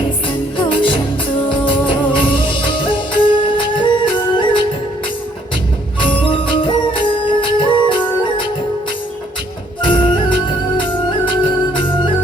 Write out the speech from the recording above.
సంతోషంతో.